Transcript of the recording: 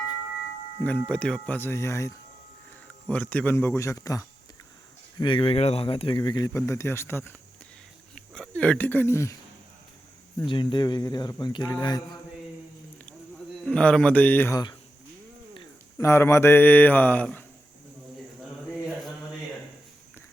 गणपती बाप्पाचं हे आहेत. वरती पण बघू शकता, वेगवेगळ्या भागात वेगवेगळी पद्धती असतात. या ठिकाणी झेंडे वगैरे अर्पण केलेले आहेत. नर्मदे हर, नर्मदे हर.